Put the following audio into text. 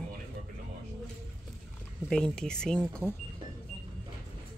25.